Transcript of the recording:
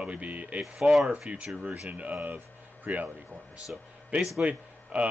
Probably be a far future version of Creality Corner. So basically,